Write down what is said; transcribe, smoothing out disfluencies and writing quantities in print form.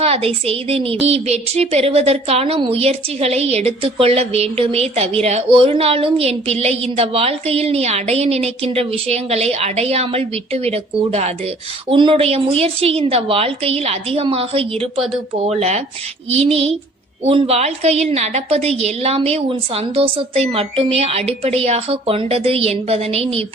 அதை செய்து நீ வெற்றி பெறுவதற்கான முயற்சிகளை எடுத்துக்கொள்ள வேண்டுமே தவிர ஒரு நாளும் என் பிள்ளை இந்த வாழ்க்கையில் நீ அடைய நினைக்கின்ற விஷயங்களை அடையாமல் விட்டுவிடக் கூடாது. உன்னுடைய முயற்சி இந்த வாழ்க்கையில் அதிகமாக இருப்பது போல இனி உன் வாழ்க்கையில் நடப்பது எல்லாமே உன் சந்தோஷத்தை மட்டுமே அடிப்படையாக கொண்டது என்பதனை நீ.